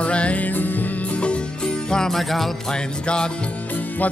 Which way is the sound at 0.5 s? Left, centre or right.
Left.